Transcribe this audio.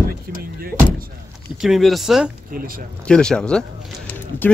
2000ga kelishamiz. 2000 berishsa Kelishamiz. Kelishamiz, a?